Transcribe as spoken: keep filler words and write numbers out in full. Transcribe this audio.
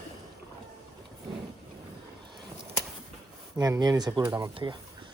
নেন, নিয়ে নিছে পুরোটা আমার থেকে।